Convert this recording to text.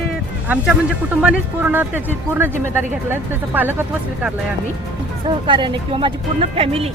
आमच्या म्हणजे कुटुंबानेच पूर्ण त्याची पूर्ण जिम्मेदारी घेतली आहे, त्याचं पालकत्व स्वीकारलं आहे आम्ही सहकार्याने किंवा माझी पूर्ण फॅमिली.